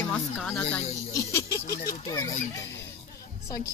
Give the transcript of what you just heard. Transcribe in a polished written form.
ますか、あなたに。いやいやいやいや、そんなことはないんだが。さっき。